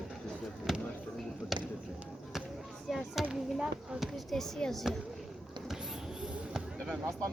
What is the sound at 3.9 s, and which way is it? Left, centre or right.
Speech, centre.